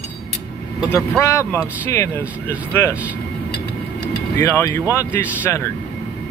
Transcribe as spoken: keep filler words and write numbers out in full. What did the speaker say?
But the problem I'm seeing is, is this. You know, you want these centered.